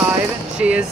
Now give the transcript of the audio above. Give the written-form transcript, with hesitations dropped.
She is